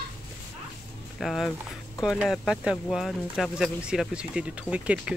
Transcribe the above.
La colle à pâte à bois. Donc là, vous avez aussi la possibilité de trouver quelques